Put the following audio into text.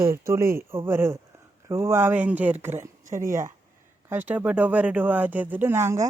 துளி ஒவ்வொரு ரூபாவையும் சேர்க்கிறேன். சரியா? கஷ்டப்பட்டு ஒவ்வொரு ரூபாவை சேர்த்துட்டு நாங்கள்.